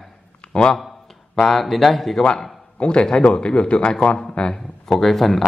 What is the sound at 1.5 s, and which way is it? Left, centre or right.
Speech, centre.